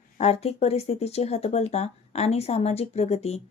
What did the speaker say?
आर्थिक परिस्थितीची हतबलता आणि सामाजिक प्रगती.